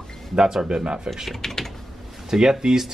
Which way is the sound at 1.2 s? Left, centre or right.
Centre.